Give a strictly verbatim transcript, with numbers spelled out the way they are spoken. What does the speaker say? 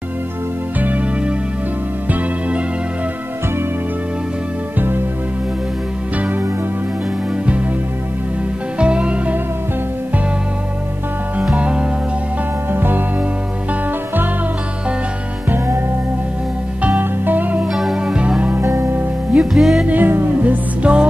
You've been in the storm.